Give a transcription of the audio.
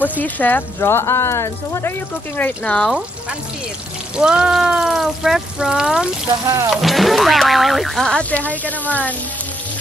Si Chef Joanne. So what are you cooking right now? Pancit. Wow! Fresh from the house. Fresh from the house. Ah, ate, hi ka naman.